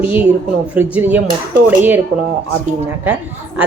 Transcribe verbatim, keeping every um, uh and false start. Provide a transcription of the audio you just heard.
இருக்கணும், ஃப்ரிட்ஜ்லேயே மொட்டோடையே இருக்கணும் அப்படின்னாக்க.